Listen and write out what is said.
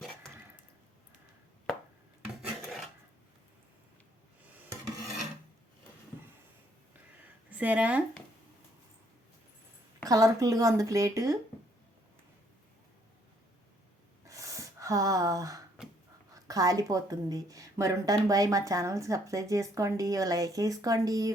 చూసారా, కలర్ఫుల్గా ఉంది ప్లేటు. కాలిపోతుంది. మరి ఉంటాను, బాయ్. మా ఛానల్ సబ్స్క్రైబ్ చేసుకోండి, లైక్ చేసుకోండి.